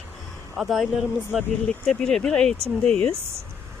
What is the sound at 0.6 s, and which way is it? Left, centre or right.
Speech, centre.